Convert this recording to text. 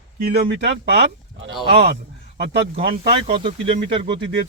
Kilometre per hour, অর্থাৎ ঘন্টায় কত কিলোমিটার গতি দিয়ে।